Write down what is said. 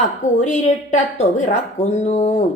കൂരിരുട്ടത്തു വിറക്കുന്നു.